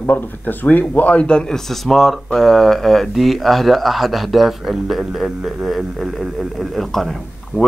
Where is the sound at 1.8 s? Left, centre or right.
Centre.